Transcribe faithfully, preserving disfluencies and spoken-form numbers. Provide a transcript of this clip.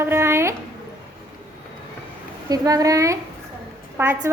ग्रह आहे? कितवा ग्रह आहे? पाचवा.